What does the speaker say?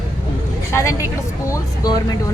కాదంటే ఇక్కడ schools government.